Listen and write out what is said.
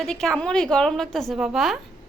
এদিকে আমারই গরম লাগতেছে বাবা।